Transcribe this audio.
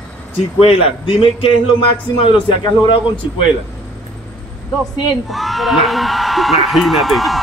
Chicuela, dime qué es lo máxima velocidad que has logrado con Chicuela. 200, por ahí. Imagínate.